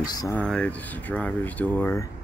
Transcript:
Inside, this is the driver's door.